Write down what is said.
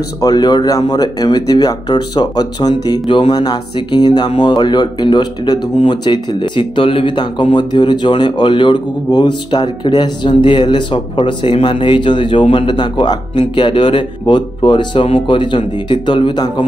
ଅଲିଉଡରେ ଆମର ଏମିତି ବି ଆକ୍ଟର୍ସ ଅଛନ୍ତି, ଯେଉଁମାନେ ଆସିକି ହିଁ ଆମ ଅଲିଉଡ ଇଣ୍ଡଷ୍ଟ୍ରିରେ ଧୁମ୍ ମଚେଇଥିଲେ। ଶୀତଲ ବି ତାଙ୍କ ମଧ୍ୟରୁ ଜଣେ। ଅଲିଉଡକୁ ବହୁତ ଷ୍ଟାର ଖେଳି ଆସିଛନ୍ତି, ହେଲେ ସଫଳ ସେଇମାନେ ହେଇଛନ୍ତି ଯେଉଁମାନେ ତାଙ୍କ ଆକ୍ଟିଂ କ୍ୟାରିୟରରେ ବହୁତ ପରିଶ୍ରମ କରିଛନ୍ତି। ଶୀତଲ ବି ତାଙ୍କ।